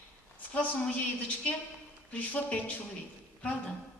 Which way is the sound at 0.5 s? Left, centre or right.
Left.